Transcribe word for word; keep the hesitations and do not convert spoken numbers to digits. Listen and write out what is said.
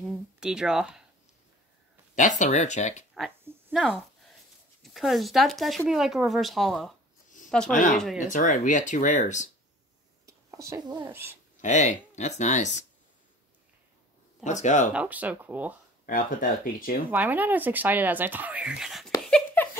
D-draw. That's the rare check. I, no. Because that, that should be like a reverse holo. That's what it usually is. It's alright. We got two rares. I'll say less. Hey, that's nice. Let's go. That looks so cool. All right, I'll put that with Pikachu. Why am I not as excited as I thought we were gonna be?